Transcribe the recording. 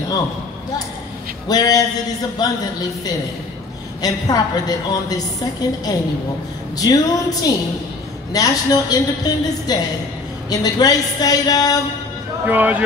Own. Whereas it is abundantly fitting and proper that on this second annual Juneteenth National Independence Day in the great state of Georgia.